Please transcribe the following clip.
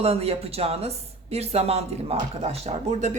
Olanı yapacağınız bir zaman dilimi arkadaşlar. Burada bir